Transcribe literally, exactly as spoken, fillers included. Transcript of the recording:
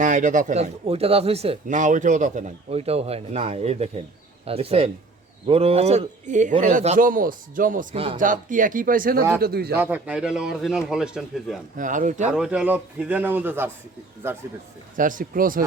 না, এটা দাঁতে নাই। ওইটা দাঁত হইছে? না, ওইটাও দাঁতে নাই। ওইটাও হয় না। না, এই দেখেন, আচ্ছা। দেখছেন গরুর আচ্ছা, এ- এরা গরুর জাত- জমজ জমজ কিন্তু হ্যাঁ, জাত কি একই পাইছে না দুটো দুই জাত? জাত এক না, এটা হলো অরিজিনাল হলস্টাইন ফ্রিজিয়ান। হ্যাঁ, আর ওইটা? আর ওইটা হলো ফ্রিজিয়ানের মধ্যে জার্সি, জার্সি পেয়েছে। Jersey cross.